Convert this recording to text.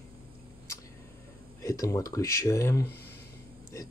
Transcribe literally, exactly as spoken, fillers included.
Это мы отключаем.